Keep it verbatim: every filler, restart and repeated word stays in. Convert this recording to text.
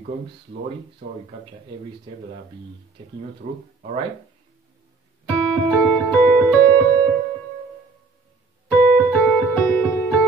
Going slowly so you capture every step that I'll be taking you through. All right.